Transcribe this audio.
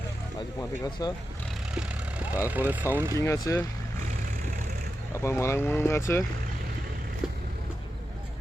আজ বাঁধগাছা, তারপরে sound king আছে, তারপর মারাং মুরুং আছে।